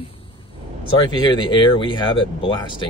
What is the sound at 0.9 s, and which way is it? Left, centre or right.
Speech, centre.